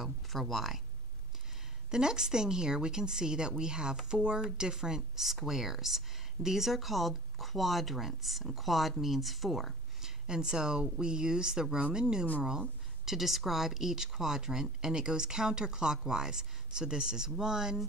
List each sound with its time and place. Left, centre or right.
0.0 s speech: centre
1.9 s speech: centre
10.0 s speech: centre